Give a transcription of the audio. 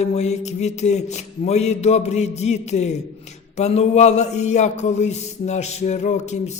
Мої квіти, мої добрі діти, панувала і я колись на широкім.